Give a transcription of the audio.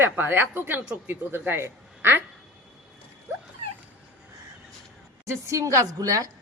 ব্যাপার, এত কেন শক্তি তোদের গায়ে? হ্যাঁ, যে সিম গাছগুলা।